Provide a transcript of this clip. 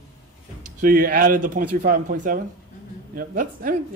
So you added the 0.35 and 0.7? Mm-hmm. Yep, that's, I mean,